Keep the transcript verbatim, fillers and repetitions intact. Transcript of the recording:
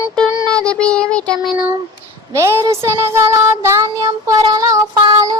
ఉంటున్నది B vitamin. వేరుశెనగలో ధాన్యం పొరలో పాలు.